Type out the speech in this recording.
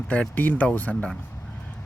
13,000 ആണ്.